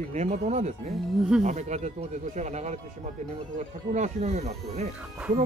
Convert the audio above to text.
根元なんですね。雨風等で土砂が流れてしまって根元がタコの足のようになってるね。その。